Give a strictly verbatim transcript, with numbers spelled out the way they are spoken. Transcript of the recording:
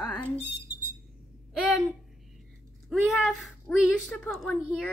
On. And we have, we used to put one here.